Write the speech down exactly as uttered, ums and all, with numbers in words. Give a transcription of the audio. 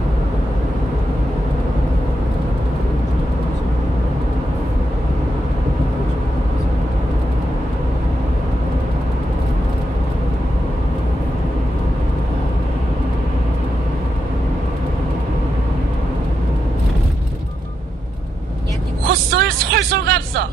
헛솔 솔솔 갑서.